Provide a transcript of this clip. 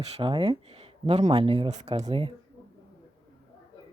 Мішає, нормально їй розказує.